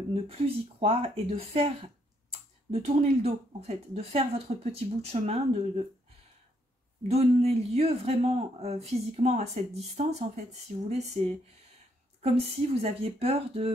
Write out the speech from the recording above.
Ne plus y croire et de tourner le dos, en fait, de faire votre petit bout de chemin, de donner lieu vraiment physiquement à cette distance, en fait, si vous voulez, c'est comme si vous aviez peur